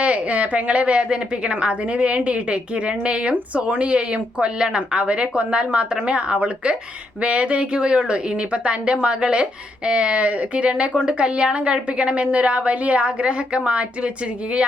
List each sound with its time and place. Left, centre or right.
0.0 s a woman's voice: right